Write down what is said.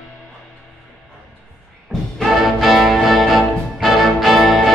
(no speech)